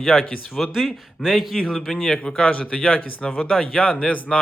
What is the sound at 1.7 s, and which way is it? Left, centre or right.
Speech, centre.